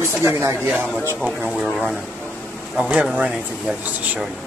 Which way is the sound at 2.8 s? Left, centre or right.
Centre.